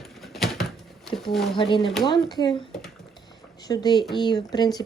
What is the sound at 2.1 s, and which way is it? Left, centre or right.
Speech, centre.